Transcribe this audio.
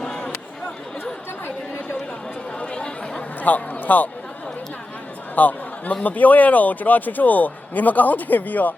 ဟုတ်ဟုတ်ဟုတ်မပြောရတော့ကျွန်တော်ချွတ်ချွတ်နေမကောင်းတင်ပြီးတော့။